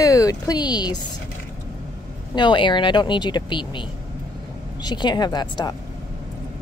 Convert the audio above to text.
Food, please. No, Erin, I don't need you to feed me. She can't have that. Stop.